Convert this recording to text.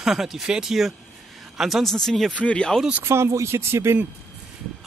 Die fährt hier. Ansonsten sind hier früher die Autos gefahren, wo ich jetzt hier bin.